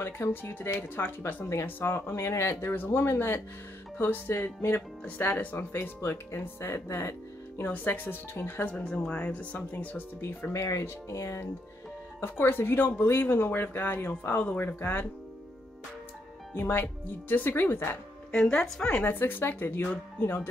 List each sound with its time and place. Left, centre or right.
0.0 s speech: left
7.6 s speech: left
8.7 s speech: centre; by 10.5 s left
10.5 s speech: left
12.2 s speech: left
16.5 s speech: left
18.3 s speech: centre
19.0 s speech: left